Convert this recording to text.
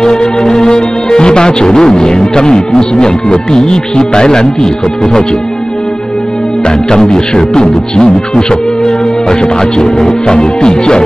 1896年，张裕公司酿出了第一批白兰地和葡萄酒，但张弼士并不急于出售，而是把酒放入地窖。